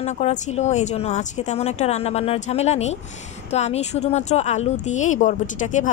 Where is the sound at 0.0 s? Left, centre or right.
Left.